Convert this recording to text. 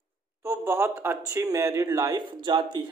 तो बहुत अच्छी मैरिड लाइफ जाती है।